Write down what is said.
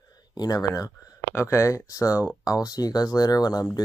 You never know. Okay, so I will see you guys later when I'm doing.